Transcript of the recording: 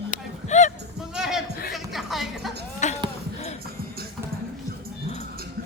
มึงก็เห็นกูยังจ่ายนะ